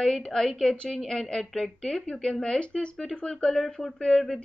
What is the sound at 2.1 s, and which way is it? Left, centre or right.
Speech, centre.